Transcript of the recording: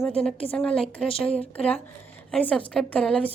नक्की सांगा. लाईक करा, शेअर करा आणि सबस्क्राईब करायला विसरू.